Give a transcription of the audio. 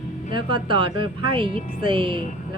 แล้วก็ต่อด้วยไพ่ยิปซี